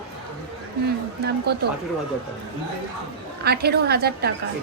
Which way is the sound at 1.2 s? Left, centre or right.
Right.